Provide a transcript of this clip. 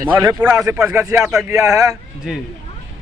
मधेपुरा से पचगछिया तक गया है जी।